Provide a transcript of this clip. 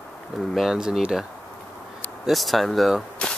And manzanita. This time though,